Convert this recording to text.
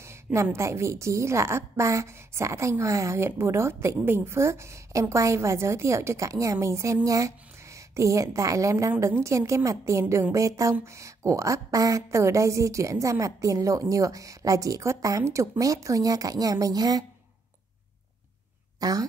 Nằm tại vị trí là ấp 3, xã Thanh Hòa, huyện Bù Đốp, tỉnh Bình Phước. Em quay và giới thiệu cho cả nhà mình xem nha. Thì hiện tại là em đang đứng trên cái mặt tiền đường bê tông của ấp 3, từ đây di chuyển ra mặt tiền lộ nhựa là chỉ có 80 m thôi nha cả nhà mình ha. Đó.